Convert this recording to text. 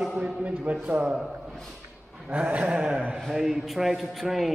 Equipment, but I try to train.